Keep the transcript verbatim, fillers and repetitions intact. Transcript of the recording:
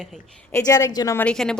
এই যে আরেকজন আমার এখানে।